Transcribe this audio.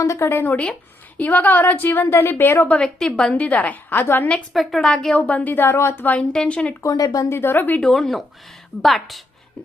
ಒಂದು ಕಡೆ ನೋಡಿ, ಇವಾಗ ಅವರ ಜೀವನದಲ್ಲಿ ಬೇರೊಬ್ಬ ವ್ಯಕ್ತಿ ಬಂದಿದ್ದಾರೆ. ಅದು ಅನ್ಎಕ್ಸ್ಪೆಕ್ಟೆಡ್ ಆಗಿ ಅವ್ರು ಬಂದಿದಾರೋ ಅಥವಾ ಇಂಟೆನ್ಷನ್ ಇಟ್ಕೊಂಡೇ ಬಂದಿದಾರೋ, we don't know, but.